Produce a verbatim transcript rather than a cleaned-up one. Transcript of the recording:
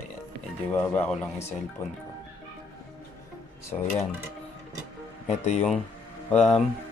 Ayan, medyo baba ko lang yung cellphone ko. So, ayan. Ito yung RAM.